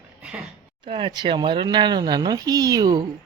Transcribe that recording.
તો આ છે અમારો નાનો નાનો હિયુ.